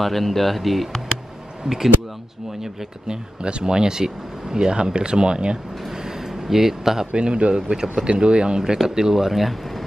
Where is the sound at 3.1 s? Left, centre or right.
Right.